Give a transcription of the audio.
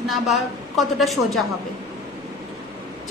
না বা কতটা সোজা হবে।